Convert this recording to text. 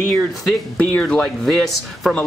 Thick beard like this from